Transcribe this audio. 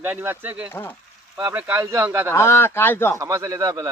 ની વાત છે કે? હા. પણ આપણે કાલ જો હંગાત. હા, કાલ જો. હમાસા લેતા પેલા.